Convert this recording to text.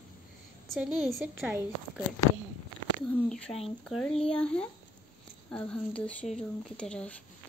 चलिए इसे ट्राई करते हैं। तो हमने ट्राई कर लिया है। अब हम दूसरे रूम की तरफ।